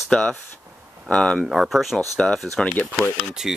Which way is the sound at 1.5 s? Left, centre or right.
Centre.